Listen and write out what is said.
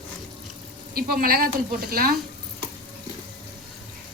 இப்போ மிளகாத்தூள் போட்டுக்கலாம்.